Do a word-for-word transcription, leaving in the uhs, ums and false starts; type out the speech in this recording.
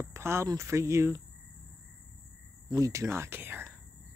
A problem for you, we do not care.